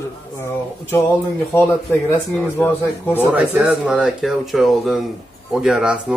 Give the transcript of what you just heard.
3 oy oldingi holatdagi rasmingiz bo'lsa, ko'rsatasiz. Bor aka, mana aka, 3 oy oldin olgan rasmim.